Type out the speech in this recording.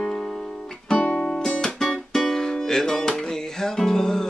It only happens.